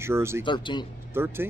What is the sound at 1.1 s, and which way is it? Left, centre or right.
Speech, centre.